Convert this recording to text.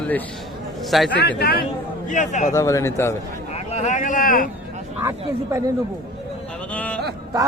40 চাইছে কিন্তু কথা বলে নিতে হবে। 8 কেজি পানি নেবো।